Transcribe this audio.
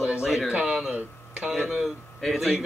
Little later. Kind of. It's like.